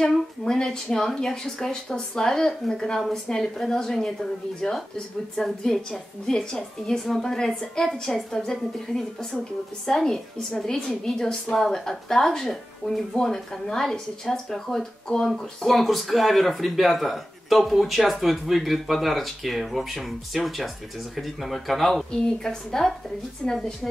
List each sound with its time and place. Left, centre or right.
0.0 s speech: left
15.3 s speech: centre
22.1 s speech: centre